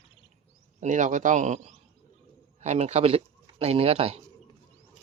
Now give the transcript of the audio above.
อันนี้เราก็ต้อง ให้มันเข้าไปลึกในเนื้อหน่อย